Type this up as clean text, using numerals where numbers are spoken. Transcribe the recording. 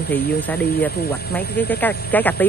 Thì Dương sẽ đi thu hoạch mấy cái trái cà tím.